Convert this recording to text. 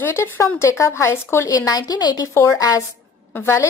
Graduated from DeKalb High School in 1984 as valedictorian.